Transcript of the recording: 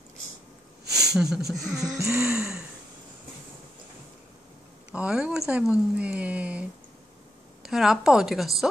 아이고, 잘 먹네. 다율 아빠 어디 갔어?